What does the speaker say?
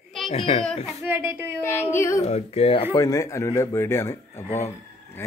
Happy birthday to you. Thank you. Okay, അപ്പോൾ ഇന്ന് അനുവിന്റെ ബർത്ത്ഡേ ആണ്. അപ്പോൾ ഞാൻ